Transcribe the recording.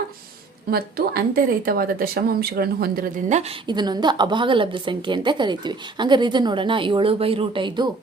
ಮತ್ತು ಅಂತ್ಯರಹಿತವಾದ ದಶಮಾಂಶಗಳನ್ನು ಹೊಂದಿರೋದ್ರಿಂದ ಇದನ್ನೊಂದು ಅಭಾಗಲಬ್ಧ ಸಂಖ್ಯೆ ಅಂತ ಕರಿತೀವಿ. ಹಂಗಾರೆ ಇದು ನೋಡೋಣ, 7/√5.